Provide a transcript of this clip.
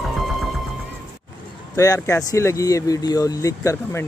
तो यार कैसी लगी ये वीडियो लिख कर कमेंट।